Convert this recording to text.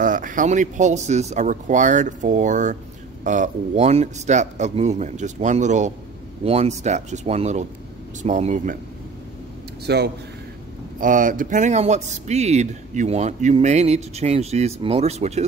How many pulses are required for one step of movement, just one step, just one little small movement. So depending on what speed you want, you may need to change these motor switches.